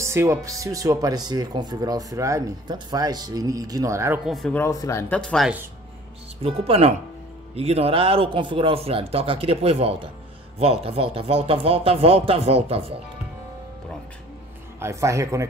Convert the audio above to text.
Se o seu aparecer configurar offline, tanto faz. Ignorar ou configurar offline, tanto faz. Não se preocupa não. Ignorar ou configurar offline. Toca aqui, depois volta. Volta, volta, volta, volta, volta, volta, volta. Pronto. Aí faz reconectar.